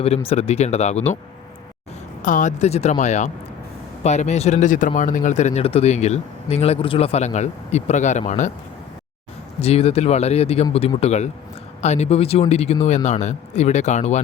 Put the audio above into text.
ശ്രദ്ധിക്കേണ്ടതാകുന്നു. ആദ്യത്തെ ചിത്രമായ പരമേശ്വരന്റെ ചിത്രമാണ് നിങ്ങൾ തിരഞ്ഞെടുത്തത് എങ്കിൽ നിങ്ങളെക്കുറിച്ചുള്ള ഫലങ്ങൾ ഇപ്രകാരമാണ്. ജീവിതത്തിൽ വളരെയധികം ബുദ്ധിമുട്ടുകൾ അനുഭവിച്ചുകൊണ്ടിരിക്കുന്നു എന്നാണ് ഇവിടെ കാണുവാൻ.